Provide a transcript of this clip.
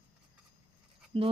2.